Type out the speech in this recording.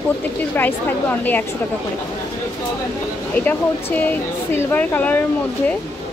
প্রত্যেকটির প্রাইস থাকবে অনলি 100 টাকা করে। এটা হচ্ছে সিলভার কালারের মধ্যে।